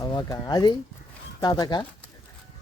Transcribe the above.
అవ్వక అది తాతక.